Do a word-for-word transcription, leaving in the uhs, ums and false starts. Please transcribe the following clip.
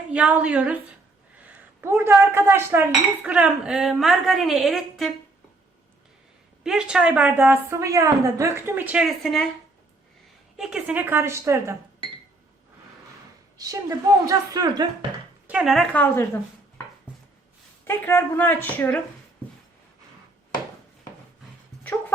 Yağlıyoruz. Burada arkadaşlar yüz gram e, margarini erittim. Bir çay bardağı sıvı yağını da döktüm içerisine. İkisini karıştırdım. Şimdi bolca sürdüm. Kenara kaldırdım. Tekrar bunu açıyorum. Çok